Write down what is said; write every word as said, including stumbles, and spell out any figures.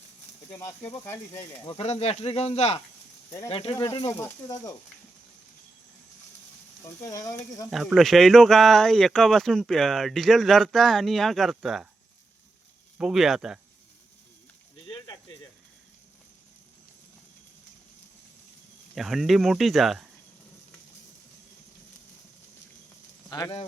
ते मास्के बघ खाली सायल्या. मकरंद, बॅटरी घेऊन जा. बॅटरी पेटू नको. मास्के दाखव. पंख धागावले की संपलं. आपलं शैलो काय एकापासून प- डिझेल धरता आणि ह्या करता. बघूया आता. डिझेल टाकते. हंडी मोठीच हा.